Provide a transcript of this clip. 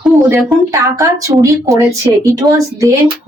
হু, দেখুন, টাকা চুরি করেছে। It was they.